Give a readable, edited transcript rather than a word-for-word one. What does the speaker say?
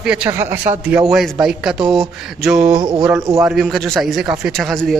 काफ़ी अच्छा खासा दिया हुआ है इस बाइक का। तो जो ओवरऑल ORVM का जो साइज़ है काफ़ी अच्छा खासा दिया।